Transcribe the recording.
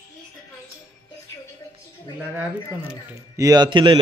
ई लगाबी कोना छै? ई अथी ले।